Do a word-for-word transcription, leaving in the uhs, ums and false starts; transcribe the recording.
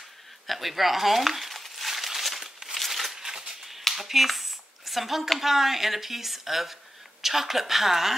that we brought home. A piece, some pumpkin pie and a piece of chocolate pie.